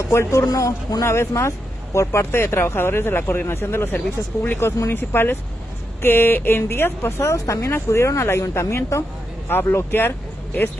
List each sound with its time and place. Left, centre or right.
0.0 s a man's voice: left
3.9 s speech: left
4.6 s speech: left
9.5 s speech: left